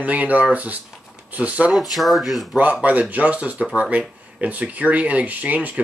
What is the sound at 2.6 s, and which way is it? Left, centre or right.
Speech, right.